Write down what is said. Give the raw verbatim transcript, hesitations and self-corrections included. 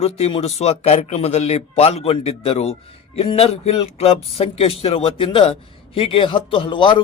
ಜಾಗೃತಿ ಮೂಡಿಸುವ ಕಾರ್ಯಕ್ರಮದಲ್ಲಿ ಪಾಲ್ಗೊಂಡಿದ್ದರು. Inner wheel club Sankeshwar ವತಿಯಿಂದ ಹೀಗೆ ಹತ್ತು ಹಲವಾರು.